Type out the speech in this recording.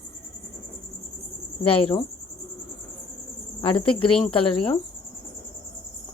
இதாயிரும். அடுத்து க்ரீன் கலரையும்.